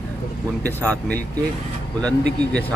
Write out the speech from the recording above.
उनके साथ मिलके बुलंदी के साथ।